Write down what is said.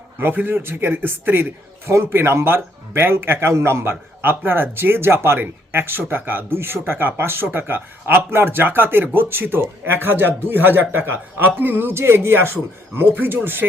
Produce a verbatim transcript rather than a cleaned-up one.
মফিজুল শেখের স্ত্রীর PhonePe number, bank account number. আপনারা যে যা পারেন, একশো টাকা, দুইশো টাকা, পাঁচশো টাকা, আপনার জাকাতের গচ্ছিত এক হাজার, দুই হাজার টাকা, আপনি নিজে এগিয়ে আসুন। মফিজুল শেখ।